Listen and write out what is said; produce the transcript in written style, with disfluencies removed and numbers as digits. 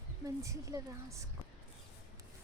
మంచి ఇట్లా రాసుకో.